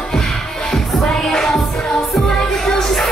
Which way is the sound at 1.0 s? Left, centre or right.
Centre.